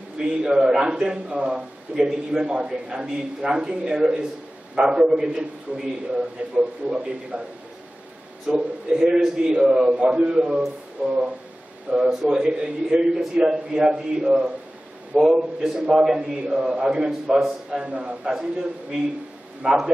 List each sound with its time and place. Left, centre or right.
0.2 s a man's voice: centre
5.7 s a man's voice: right
8.5 s a man's voice: right
8.9 s a man's voice: centre